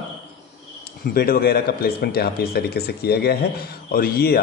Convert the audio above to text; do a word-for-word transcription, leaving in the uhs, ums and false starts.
Bed वगैरह का placement यहाँ पे इस तरीके से किया गया है। और ये।